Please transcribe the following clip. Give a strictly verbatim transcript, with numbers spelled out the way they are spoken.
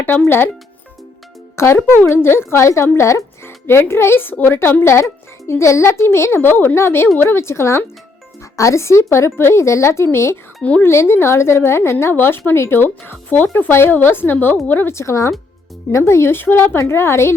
Tumbler, கருப்பு உளுந்து கால் tumbler, red rice ஒரு டம்ளர். இந்த எல்லாத்தையுமே நம்ம ஒன்றாவே ஊற வச்சுக்கலாம். அரிசி, பருப்பு இது எல்லாத்தையுமே மூணுலேருந்து நாலு தடவை நல்லா வாஷ் பண்ணிவிட்டோம். Four to five hours நம்ம ஊற வச்சுக்கலாம். நம்ம யூஸ்வலாக பண்ணுற அடையில்.